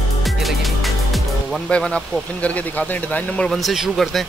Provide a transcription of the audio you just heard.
ये लगी हुई। तो one by one आपको ओपन करके दिखाते हैं। डिज़ाइन नंबर 1 से शुरू करते हैं।